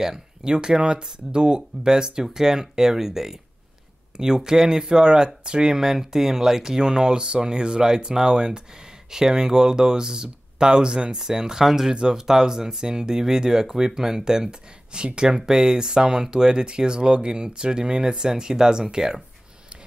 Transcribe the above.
You cannot do best you can every day. You can if you are a three-man team like Jon Olsson is right now and having all those thousands and hundreds of thousands in the video equipment, and he can pay someone to edit his vlog in 30 minutes and he doesn't care.